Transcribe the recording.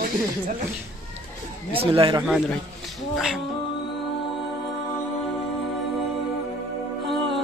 बिस्मिल्लाहिर्रहमानिर्रहीम।